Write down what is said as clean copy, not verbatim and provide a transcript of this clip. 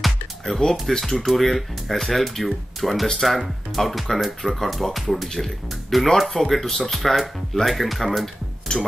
I hope this tutorial has helped you to understand how to connect Rekordbox Pro DJ Link. Do not forget to subscribe, like and comment to my